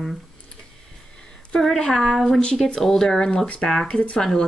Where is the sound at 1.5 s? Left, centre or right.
Centre.